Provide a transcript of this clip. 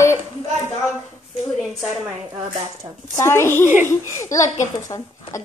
You got dog food inside of my bathtub. Sorry. Look at this one. A